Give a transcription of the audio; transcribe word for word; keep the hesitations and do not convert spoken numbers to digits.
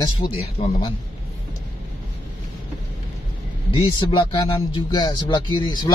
Food ya teman-teman. Di sebelah kanan juga, sebelah kiri, sebelah